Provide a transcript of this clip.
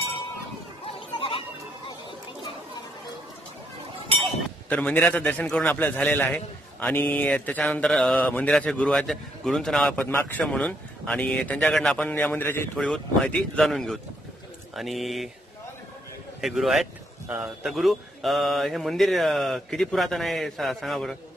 तर मंदिराचं दर्शन करून आपल्याला झालेलं आहे आणि त्याच्यानंतर मंदिराचे गुरु आहेत, गुरूंचं नाव आहे पद्माक्ष म्हणून आणि त्यांच्याकडनं आपण या मंदिराची थोडी बहुत माहिती जाणून घेऊ. आणि हे गुरु आहेत. तर गुरु, हे मंदिर किती पुरातन आहे सांगा बरं.